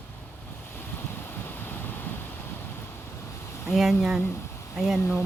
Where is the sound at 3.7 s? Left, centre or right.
Centre.